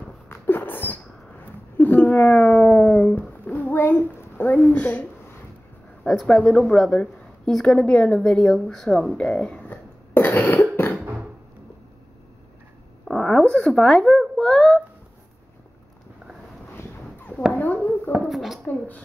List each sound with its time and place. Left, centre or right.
0.3 s a sound: left
2.6 s a sound: centre
6.2 s a woman's voice: centre
6.5 s a woman's voice: centre
9.7 s cough: left
10.4 s cough: centre
13.0 s a sound: centre
17.5 s a child's voice: left
18.2 s speech: centre